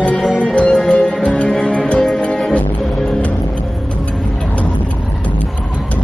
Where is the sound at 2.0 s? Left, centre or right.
Centre.